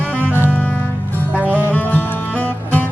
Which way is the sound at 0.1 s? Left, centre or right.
Left.